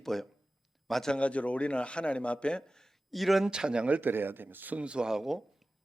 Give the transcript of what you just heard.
기뻐요. 마찬가지로 우리는 하나님 앞에 이런 찬양을 드려야 됩니다. 순수하고.